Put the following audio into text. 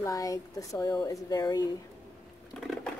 Like the soil is very